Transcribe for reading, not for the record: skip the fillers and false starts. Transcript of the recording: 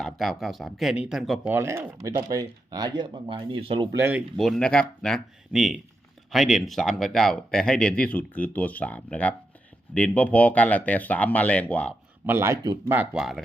3993 แค่นี้ท่านก็พอแล้ว ไม่ต้องไปหาเยอะมากมายนี่สรุปเลยบนนะครับนะนี่ ให้เด่น 3 กับเจ้า แต่ให้เด่นที่สุดคือตัว 3 นะครับ เด่นพอๆกันแหละแต่ 3 มาแรงกว่า มันหลายจุดมากกว่านะครับ